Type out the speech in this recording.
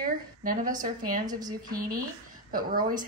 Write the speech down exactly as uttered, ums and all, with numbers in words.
None of us are fans of zucchini, but we're always